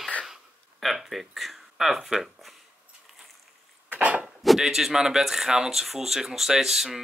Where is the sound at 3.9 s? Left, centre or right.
Right.